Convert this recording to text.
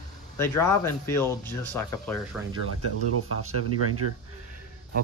They drive and feel just like a Polaris Ranger, like that little 570 Ranger.